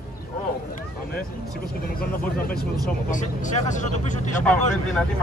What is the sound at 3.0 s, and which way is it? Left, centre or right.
Speech, left.